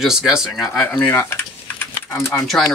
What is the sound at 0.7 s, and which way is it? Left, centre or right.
Speech, left.